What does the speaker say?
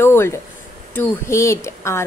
Told to hate our.